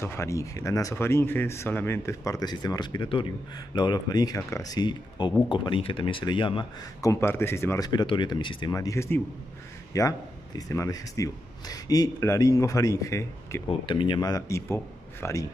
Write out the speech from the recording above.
Nasofaringe. La nasofaringe solamente es parte del sistema respiratorio. La orofaringe acá sí, o bucofaringe también se le llama, comparte sistema respiratorio, también sistema digestivo. ¿Ya? Sistema digestivo. Y laringofaringe, o también llamada hipofaringe.